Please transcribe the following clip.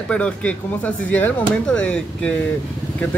Pero es que, ¿cómo se hace? Si llega el momento de que